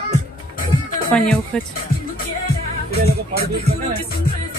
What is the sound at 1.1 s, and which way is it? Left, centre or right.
Speech, centre.